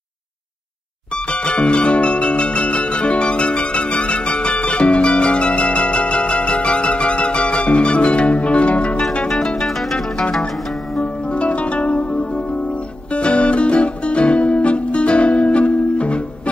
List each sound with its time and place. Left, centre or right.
1.1 s music: left
9.7 s zither: centre
9.9 s music: centre